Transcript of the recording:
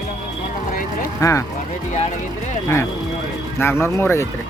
403 ಆಗೈತೆ ರೀ.